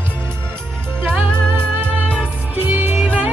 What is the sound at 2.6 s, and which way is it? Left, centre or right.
Music, right.